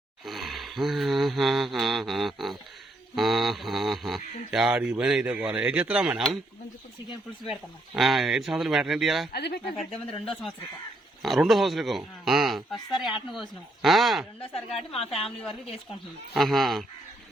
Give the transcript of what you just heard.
యాడికి పోయినా ఇదే కూర. ఏం చేస్తారా మేడం? చికెన్ పులుసు పెడతాం. ఎన్ని సంవత్సరాలు మ్యాటర్ ఏంటి ఇలా? మా పెద్ద మంది రెండో సంవత్సరం. రెండో సంవత్సరం. ఫస్ట్ సారి ఆటను కోసినాం. రెండోసారి కాబట్టి మా ఫ్యామిలీ వరకు చేసుకుంటున్నాం. ఆహా.